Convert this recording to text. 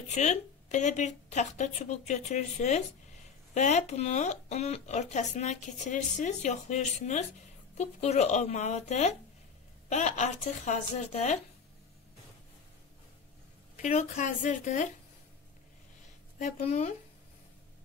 Üçün belə bir taxta çubuq götürürsünüz və bunu onun ortasına keçirirsiniz, yoxlayırsınız. Qupquru olmalıdır və artıq hazırdır. Piroq hazırdır və bunu.